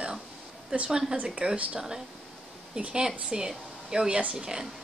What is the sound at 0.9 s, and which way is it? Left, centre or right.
Speech, centre.